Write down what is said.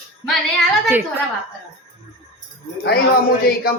મને આલો તને થોડા વાપરવા. અહીં અમુ જે એકમ.